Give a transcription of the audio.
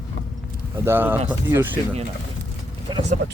Da, już się. Teraz zobacz.